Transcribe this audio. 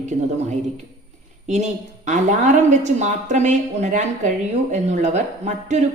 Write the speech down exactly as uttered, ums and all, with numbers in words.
ക്കുന്നതുമായിരിക്കും. ഇനി അലാറം വെച്ച് മാത്രമേ ഉണരാൻ കഴിയൂ എന്നുള്ളവർ മറ്റൊരു.